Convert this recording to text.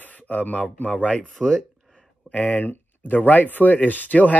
My right foot, and the right foot is still